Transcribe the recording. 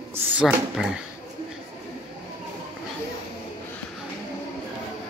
Sempre.